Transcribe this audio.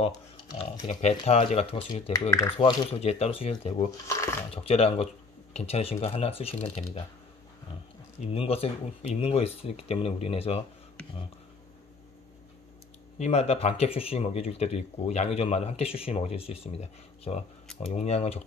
그냥 베타제 같은 거 쓰셔도 되고요. 이런 소화효소제 따로 쓰셔도 되고 적절한 거 괜찮으신 거 하나 쓰시면 됩니다. 있는 거 있기 때문에 우리는 해서 이마다 반 캡슐씩 먹여줄 때도 있고 양이 좀 많으면 한 캡슐씩 먹여줄 수 있습니다. 그래서 용량은